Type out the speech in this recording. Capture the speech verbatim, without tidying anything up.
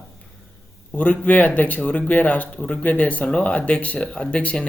ఉరుగ్వే అధ్యక్ష ఉరుగ్వే రాష్ట్ర ఉరుగ్వే దేశంలో అధ్యక్ష అధ్యక్ష.